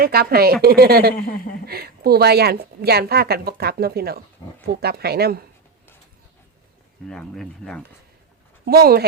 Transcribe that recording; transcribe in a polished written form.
ได้กลับให้ ปูว่ายานผ้ากันบ่กลับเนาะพี่น้องปูกลับให้นำ ล่างเล่นล่าง วงให้